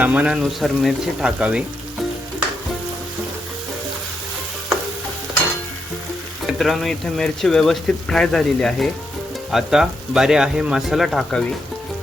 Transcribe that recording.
प्रमाणानुसार मिरची टाकावी. मित्रांनो, इथे मिरची व्यवस्थित फ्राय झालेली आहे. आता बारी आहे मसाला टाकावी.